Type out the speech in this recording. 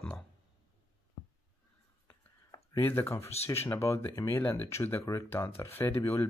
Read the conversation about the email and choose the correct answer. فادي بيقول.